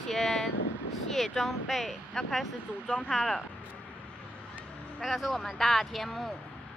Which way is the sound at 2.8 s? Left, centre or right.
Left.